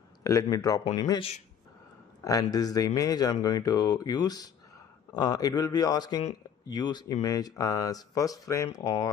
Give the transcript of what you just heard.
Let me drop one image, and this is the image I'm going to use. It will be asking use image as first frame or